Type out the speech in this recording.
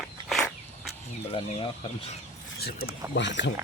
Wala niya karon sa baka.